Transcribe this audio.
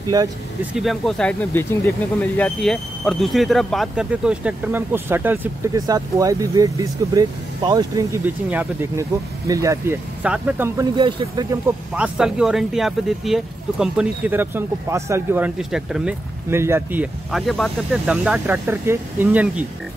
Clutch, इसकी भी हमको साइड में बेचिंग देखने को मिल जाती है। और दूसरी तरफ बात करते तो इस ट्रैक्टर में हमको शटल शिफ्ट के साथ OIB weight, disc brake, power steering की बेचिंग यहाँ पे देखने को मिल जाती है। साथ में कंपनी भी इस ट्रैक्टर की हमको 5 साल की वारंटी यहाँ पे देती है, तो कंपनी की तरफ से हमको 5 साल की वारंटी इस ट्रैक्टर में मिल जाती है। आगे बात करते हैं दमदार ट्रैक्टर के इंजन की।